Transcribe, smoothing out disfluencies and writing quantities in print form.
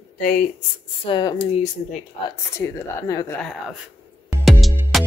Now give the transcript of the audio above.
Dates, so I'm going to use some date dots too that I know that I have.